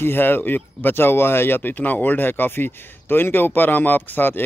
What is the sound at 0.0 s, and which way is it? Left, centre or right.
Speech, left.